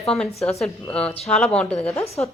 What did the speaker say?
Performance అసలు చాలా బాగుంటుంది కదా. సో.